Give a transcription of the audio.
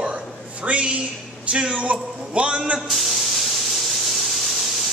3, 2, 1.